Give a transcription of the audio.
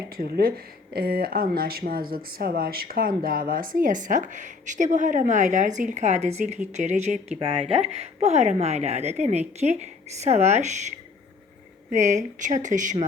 Türlü anlaşmazlık, savaş, kan davası yasak. İşte bu haram aylar Zilkade, Zilhicce, Recep gibi aylar. Bu haram aylarda demek ki savaş ve çatışma.